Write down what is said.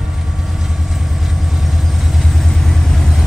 (no speech)